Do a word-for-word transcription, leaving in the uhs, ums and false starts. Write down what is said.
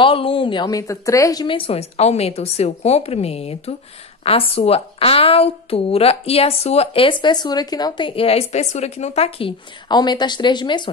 Volume aumenta três dimensões. Aumenta o seu comprimento, a sua altura e a sua espessura que não tem, é a espessura que não tá aqui. Aumenta as três dimensões.